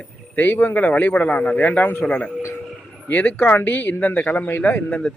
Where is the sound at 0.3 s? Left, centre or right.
Left.